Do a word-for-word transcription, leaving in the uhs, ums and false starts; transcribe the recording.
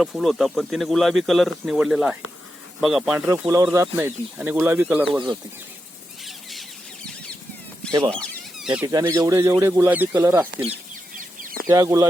Full होता, पण तिने गुलाबी कलर निवडलेला आहे. बघा, पांढऱ्या फुलावर जात नाही ती आणि गुलाबी कलरवर जाते. हे बघा, या ठिकाणी जेवढे जेवढे गुलाबी कलर असतील त्या गुलाबी.